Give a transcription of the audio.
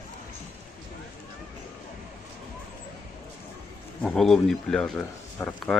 Головні пляжі.